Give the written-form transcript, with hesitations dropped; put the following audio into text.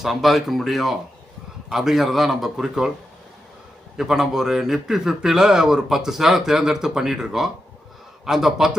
சம்பாதிக்க முடியும் அப்படிங்கிறது தான் நம்ம குறிக்கோள். இப்போ நம்ம ஒரு நிஃப்டி 50யில் ஒரு 10 ஷேரை தேர்ந்தெடுத்து பண்ணிகிட்டு இருக்கோம். அந்த 10